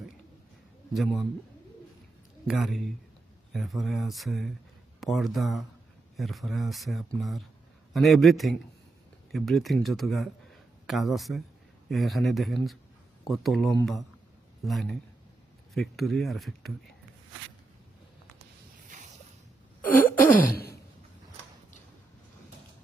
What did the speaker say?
যেমন গাড়ি, এরপরে আছে পর্দা, এরপরে আছে আপনার মানে এভরিথিং এভরিথিং যত কাজ আছে। এখানে দেখেন কত লম্বা লাইনে ফ্যাক্টরি আর ফ্যাক্টরি।